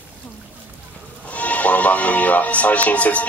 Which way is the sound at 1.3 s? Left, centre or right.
Left.